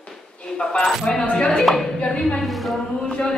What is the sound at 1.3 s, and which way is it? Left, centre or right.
Speech, left.